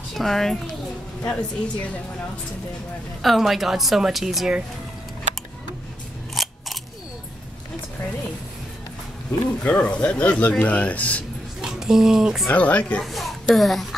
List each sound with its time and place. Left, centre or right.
0.1 s a child's voice: centre
1.2 s speech: centre
3.2 s a woman's voice: centre
6.3 s scissors: centre
9.6 s speech: centre
11.6 s speech: centre
12.5 s speech: centre
13.0 s a child's voice: centre